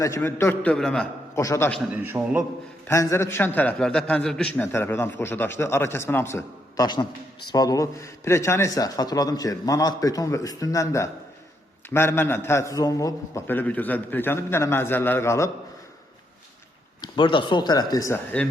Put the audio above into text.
Kimi 4 dövrəmə qoşa daşla inşa olunub. Pəncərə düşən tərəflərdə, pəncərə düşməyən tərəflərdə hamısı qoşa daşdır. Ara kəsmə hamısı daşla istifadə olunub. Pilləkəni isə xatırladım ki, manat beton və üstündən də mərmərlə təchiz olunub. Bax belə bir gözəl bir pilləkəndir. Bir dənə məzərləri qalıb. Burada sol tərəfdə isə.